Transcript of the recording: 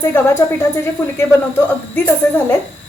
गव्हाच्या पिठाचे जे फुलके बनवतो अगदी तसे झालेत.